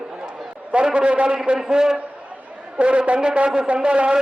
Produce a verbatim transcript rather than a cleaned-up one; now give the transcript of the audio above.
வரக்கூடிய காலைக்கு பரிசு ஒரு தங்க காசு சங்கால.